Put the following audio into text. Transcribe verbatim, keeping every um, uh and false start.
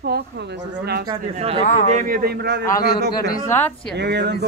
Pohvale za zdravstvene radnike. Epidemije da im rade Ali organizacija. Jedan.